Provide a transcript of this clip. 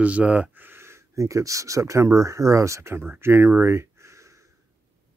Is I think it's January.